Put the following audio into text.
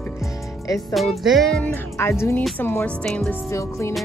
And so then I do need some more stainless steel cleaner.